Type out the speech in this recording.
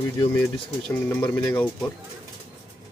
Video में description में number मिलेगा ऊपर।